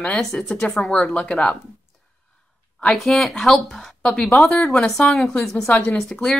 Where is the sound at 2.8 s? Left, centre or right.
Centre.